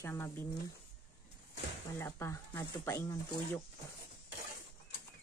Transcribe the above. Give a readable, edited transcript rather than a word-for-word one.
Siya mabini. Wala pa ngadto pa ingon tuyok.